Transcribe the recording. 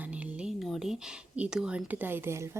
ನಾನಿಲ್ಲಿ ನೋಡಿ, ಇದು ಅಂಟ್ತಾ ಇದೆ ಅಲ್ವಾ.